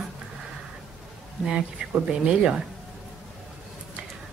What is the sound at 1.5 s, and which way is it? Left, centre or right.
Speech, centre.